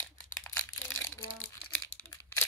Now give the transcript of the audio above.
Okay, go.